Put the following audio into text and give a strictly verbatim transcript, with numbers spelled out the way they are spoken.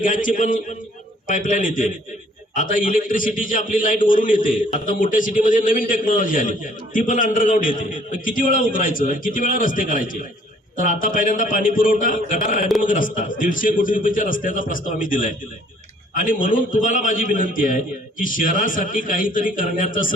गॅसची पण पाईपलाईन येते. आता इलेक्ट्रिसिटीची आपली लाईट वरून येते. आता मोठ्या सिटीमध्ये नवीन टेक्नॉलॉजी आली, ती पण अंडरग्राऊंड येते. पण किती वेळा उकरायचं, किती वेळा रस्ते करायचे? तर आता पहिल्यांदा पाणी पुरवठा, गटार आणि मग रस्ता. दीडशे कोटी रुपयाच्या रस्त्याचा प्रस्ताव आम्ही दिलाय. आणि म्हणून तुम्हाला माझी विनंती आहे की शहरासाठी काहीतरी करण्याचा.